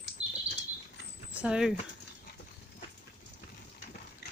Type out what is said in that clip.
So.